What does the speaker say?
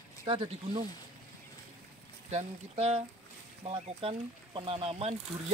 Kita ada di gunung dan kita melakukan penanaman durian.